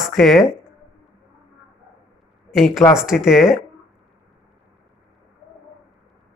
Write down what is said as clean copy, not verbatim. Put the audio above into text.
আজকে এই ক্লাসটিতে।